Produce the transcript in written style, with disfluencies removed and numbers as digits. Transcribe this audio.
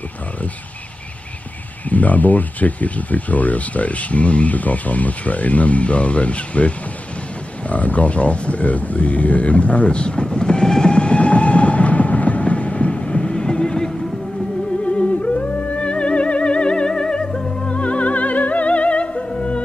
Paris. And I bought a ticket at Victoria Station and got on the train and eventually got off in Paris.